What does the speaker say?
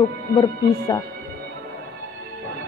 Berpisah.